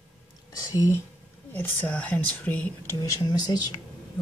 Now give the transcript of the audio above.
See, it's a hands-free activation message.